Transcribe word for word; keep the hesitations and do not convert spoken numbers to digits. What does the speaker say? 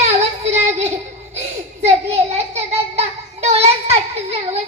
द्यावंच लागेल. जगलेल्या क्षणांना डोळ्यासाठी द्यावंच.